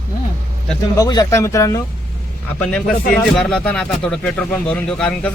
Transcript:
तर तुम्ही बघू शकता मित्रांनो, आपण नेमकं सीएनजी भरला होता ना, आता थोडं पेट्रोल पण भरून देऊ, कारण कसं.